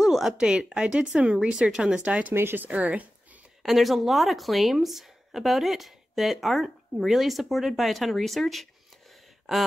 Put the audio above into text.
Little update, I did some research on this diatomaceous earth, and there's a lot of claims about it that aren't really supported by a ton of research.